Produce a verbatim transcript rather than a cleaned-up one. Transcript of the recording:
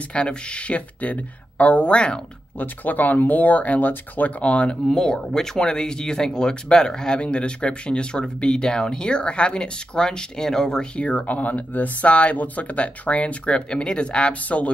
Kind of shifted around. Let's click on more and let's click on more. Which one of these do you think looks better? Having the description just sort of be down here or having it scrunched in over here on the side? Let's look at that transcript. I mean, it is absolutely